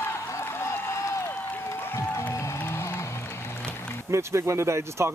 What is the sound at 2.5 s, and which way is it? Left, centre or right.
Music, left.